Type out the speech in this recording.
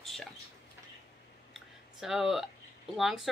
Show. So, long story.